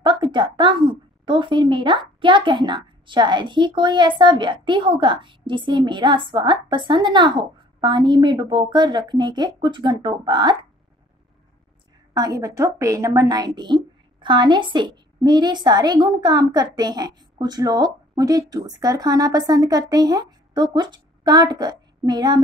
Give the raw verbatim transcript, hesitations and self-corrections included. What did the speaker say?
पक जाता हूँ तो फिर मेरा क्या कहना। शायद ही कोई ऐसा व्यक्ति होगा जिसे मेरा स्वाद पसंद ना हो। पानी में डुबोकर रखने के कुछ घंटों बाद। आगे बच्चों, page number nineteen. खाने से मेरे सारे गुण काम करते हैं। कुछ लोग मुझे चूस कर खाना पसंद करते हैं तो कुछ काट कर। मेरा।